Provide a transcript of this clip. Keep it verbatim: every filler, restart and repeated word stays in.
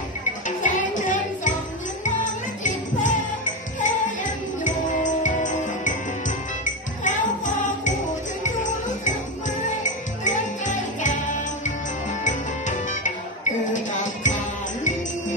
แสงเดือนส่องยืนมองและจิตเพอเธอยังอยู่ เขาคอคู่ฉันดูรู้สึกไหมเตือนใจจำ เธอกับฉัน